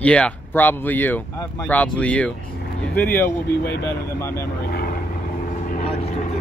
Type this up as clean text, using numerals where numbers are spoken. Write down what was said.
Yeah, probably you. I have my Probably you. The video will be way better than my memory.